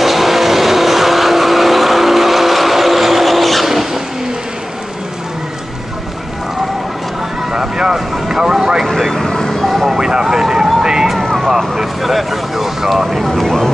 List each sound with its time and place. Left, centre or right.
0.0 s vehicle: centre
3.6 s vehicle: centre
7.5 s vehicle: right
8.8 s vehicle: centre
9.8 s vehicle: right
10.8 s music: centre
11.3 s vehicle: centre
13.3 s vehicle: centre